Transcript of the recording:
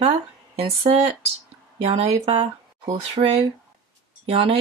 Insert, yarn over, pull through, yarn